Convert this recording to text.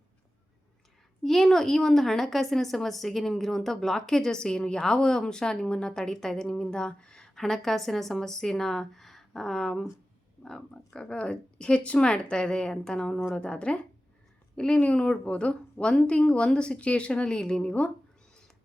ಏನು ಈ ಒಂದು ಹಣಕಾಸಿನ ಸಮಸ್ಯೆಗೆ ನಿಮಗಿರುವಂಥ ಬ್ಲಾಕೇಜಸ್ ಏನು, ಯಾವ ಅಂಶ ನಿಮ್ಮನ್ನು ತಡೀತಾ ಇದೆ, ನಿಮ್ಮಿಂದ ಹಣಕಾಸಿನ ಸಮಸ್ಯೆನ ಹೆಚ್ಚು ಮಾಡ್ತಾ ಇದೆ ಅಂತ ನಾವು ನೋಡೋದಾದರೆ, ಇಲ್ಲಿ ನೀವು ನೋಡ್ಬೋದು, ಒನ್ ಥಿಂಗ್, ಒಂದು ಸಿಚುಯೇಷನಲ್ಲಿ ಇಲ್ಲಿ ನೀವು.